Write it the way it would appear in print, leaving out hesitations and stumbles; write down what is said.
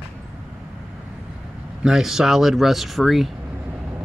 Nice, solid, rust-free.